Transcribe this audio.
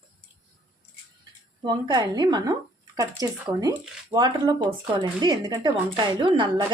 వంకాయల్ని మనం కట్ చేసుకొని వాటర్లో పోసుకోవాలండి. ఎందుకంటే వంకాయలు నల్లగా